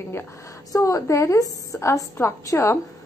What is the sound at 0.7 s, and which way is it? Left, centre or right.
A woman's voice, left.